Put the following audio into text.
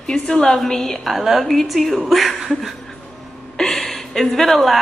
If you still love me, I love you too. It's been a lot.